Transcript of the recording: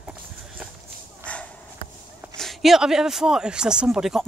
You know, have you ever thought if there's somebody got